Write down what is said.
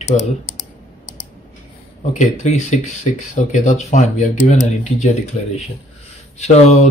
12. Okay, 366. Okay, that's fine. We have given an integer declaration. So